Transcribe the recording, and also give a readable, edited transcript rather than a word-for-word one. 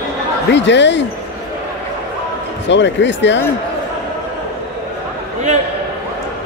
DJ sobre Cristian.